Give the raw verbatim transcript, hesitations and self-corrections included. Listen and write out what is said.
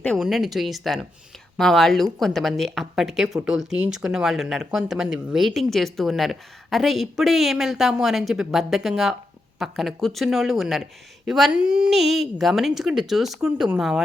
ఉండండి చూయిస్తాను. మా వాళ్ళు కొంతమంది అప్పటికే ఫోటోలు తీయించుకున్న వాళ్ళు ఉన్నారు, కొంతమంది వెయిటింగ్ చేస్తూ ఉన్నారు. అరే ఇప్పుడే ఏం వెళ్తాము అని చెప్పి బద్ధకంగా పక్కన కూర్చున్న వాళ్ళు ఉన్నారు. ఇవన్నీ గమనించుకుంటూ చూసుకుంటూ మా వాళ్ళు.